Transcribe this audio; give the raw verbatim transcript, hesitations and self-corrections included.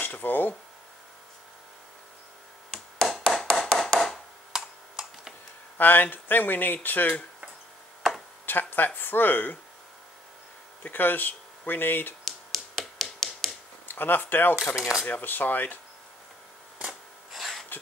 First of all, and then we need to tap that through because we need enough dowel coming out the other side to